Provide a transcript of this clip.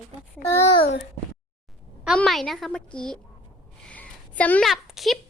เออ เอาใหม่นะคะเมื่อกี้ สำหรับคลิป